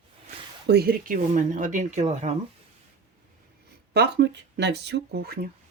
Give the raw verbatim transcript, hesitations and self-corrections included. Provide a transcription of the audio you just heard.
Огірків у мене один кілограм. Пахнуть на всю кухню.